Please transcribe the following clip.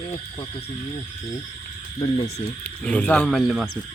কত চিংড়ি উঠছে লইলেছে, জাল মারলে মাছ।